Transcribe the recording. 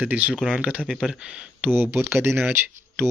तदरीसुल कुरान का था पेपर, तो बुध का दिन है आज। तो।